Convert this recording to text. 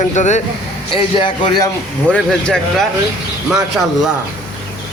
সেন্টারে এই যে অ্যাকোরিয়াম ভরে ফেলছে একটা, মাশাআল্লাহ।